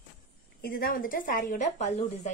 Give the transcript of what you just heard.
இதுதான் வந்துட்டு சாரியோட பல்லு டிசைன்.